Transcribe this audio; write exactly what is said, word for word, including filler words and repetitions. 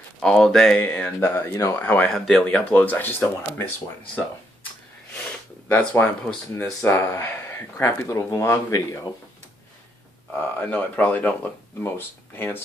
all day, and uh, you know how I have daily uploads, I just don't want to miss one, so that's why I'm posting this uh, crappy little vlog video. Uh, I know I probably don't look the most handsome.